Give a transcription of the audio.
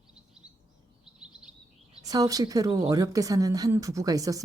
사업 실패로 어렵게 사는 한 부부가 있었습니다.